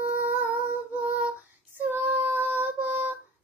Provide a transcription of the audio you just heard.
Слава, слава.